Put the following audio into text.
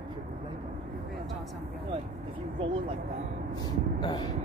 俾人撞上。因為 if you roll it like that.